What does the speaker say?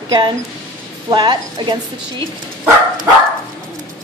Again, flat against the cheek.